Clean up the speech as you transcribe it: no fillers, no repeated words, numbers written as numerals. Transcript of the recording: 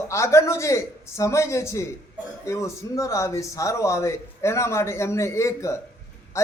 આગળનો જે સમય જે છે એવો સુંદર આવે, સારો આવે, એના માટે એમને એક.